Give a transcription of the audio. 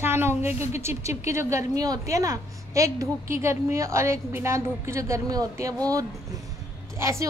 होंगे, क्योंकि chip chip की जो गर्मी होती है ना, एक धूप की गर्मी और एक बिना धूप की जो गर्मी होती है, वो ऐसी।